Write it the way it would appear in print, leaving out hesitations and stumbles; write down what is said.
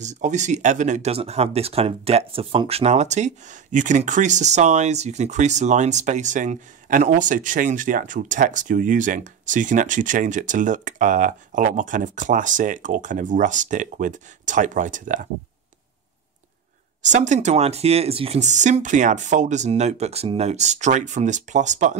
Obviously, Evernote doesn't have this kind of depth of functionality. You can increase the size, you can increase the line spacing, and also change the actual text you're using. So you can actually change it to look a lot more kind of classic or kind of rustic with typewriter there. Something to add here is you can simply add folders and notebooks and notes straight from this plus button.